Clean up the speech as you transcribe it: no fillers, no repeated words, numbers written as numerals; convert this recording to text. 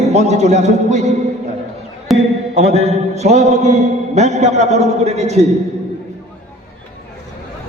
মঞ্চে চলে আসুন কুইক। আমাদের সভাপতি ম্যামকে আমরা বরণ করে নিচ্ছি।